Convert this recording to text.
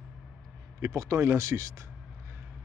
Et pourtant, il insiste.